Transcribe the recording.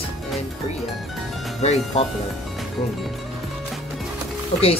In Korea, very popular Gungnir. Okay,